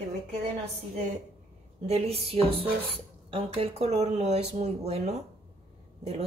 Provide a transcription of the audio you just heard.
Que me queden así de deliciosos, aunque el color no es muy bueno de los.